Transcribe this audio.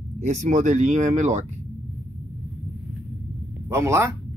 Esse modelinho M-LOK. Vamos lá?